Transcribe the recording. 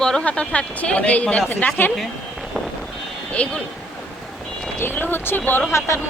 বড় হাতা থাকছে, এই যে দেখেন, দেখেন এগুলো হচ্ছে বড় হাতার।